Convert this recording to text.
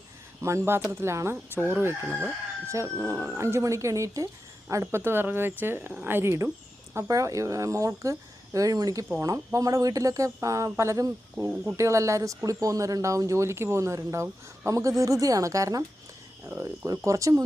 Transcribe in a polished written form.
മൺപാത്രത്തിലാണ് ചോറ് വയ്ക്കുന്നത്. പക്ഷേ 5 മണിക്ക് എണീറ്റ് അടുപ്പത്ത് വിറക് വെച്ച് അരിയിടും. അപ്പോൾ മോൾക്ക് 7 മണിക്ക് പോകണം. അപ്പോൾ നമ്മുടെ വീട്ടിലൊക്കെ പലരും കുട്ടികളെല്ലാവരും സ്കൂളിൽ പോകുന്നവരുണ്ടാവും, ജോലിക്ക് പോകുന്നവരുണ്ടാവും. നമുക്ക് ധൃതിയാണ്. കാരണം കുറച്ച്.